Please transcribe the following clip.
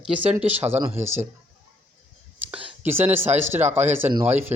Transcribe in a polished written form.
কিচেনটি সাজানো হয়েছে। কিচেনের সাইজটি রাখা হয়েছে 9 ফিট।